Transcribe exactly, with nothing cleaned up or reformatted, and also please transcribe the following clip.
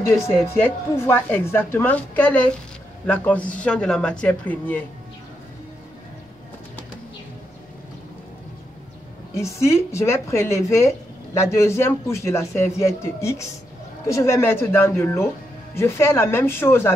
Deux serviettes pour voir exactement quelle est la constitution de la matière première. Ici, je vais prélever la deuxième couche de la serviette X que je vais mettre dans de l'eau. Je fais la même chose.